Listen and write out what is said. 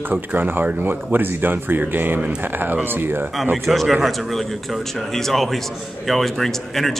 Coach Grunhard, and what has he done for your game, and how has he Coach Grunhard's a really good coach. He always brings energy.